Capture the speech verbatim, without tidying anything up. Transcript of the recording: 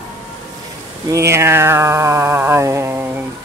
Meow.